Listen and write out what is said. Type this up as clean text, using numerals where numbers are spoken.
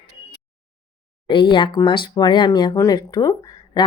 এই এক মাস পরে আমি এখন একটু।